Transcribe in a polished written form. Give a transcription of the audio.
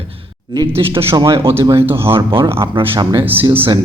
নির্দিষ্ট সময় অতিবাহিত হওয়ার পর আপনার সামনে সিল সেন্ড।